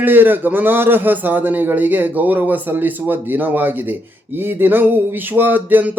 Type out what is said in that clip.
ಮಹಿಳೆಯರ ಗಮನಾರ್ಹ ಸಾಧನೆಗಳಿಗೆ ಗೌರವ ಸಲ್ಲಿಸುವ ದಿನವಾಗಿದೆ. ಈ ದಿನವು ವಿಶ್ವಾದ್ಯಂತ.